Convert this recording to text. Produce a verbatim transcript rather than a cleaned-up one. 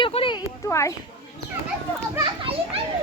করে একটু আয়।